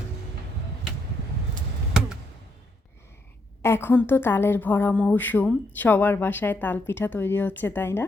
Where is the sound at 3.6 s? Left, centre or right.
Left.